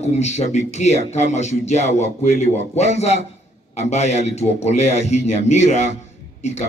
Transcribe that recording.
Kumshabikia kama shujaa wa kweli wa kwanza ambaye alituokolea hii Nyamira.